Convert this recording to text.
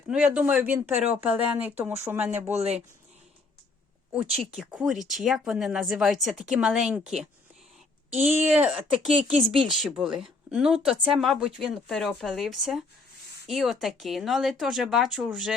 Ну, я думаю, він переопилений, тому що в мене були учіки курі, чи як вони називаються, такі маленькі. І такі якісь більші були. Ну, то це, мабуть, він переопилився. І отакий. Ну, але теж бачу вже.